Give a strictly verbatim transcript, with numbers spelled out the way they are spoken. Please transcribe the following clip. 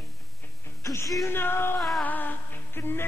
'Cause you know I could never.